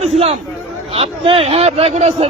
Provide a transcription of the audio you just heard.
ছিলাম আপনি, হ্যাঁ, রেকর্ড আছে।